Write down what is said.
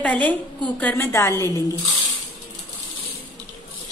पहले कुकर में दाल ले लेंगे।